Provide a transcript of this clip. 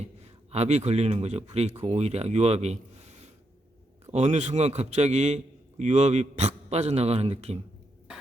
압이 걸리는 거죠. 브레이크 오일에 유압이 어느 순간 갑자기 유압이 팍 빠져나가는 느낌.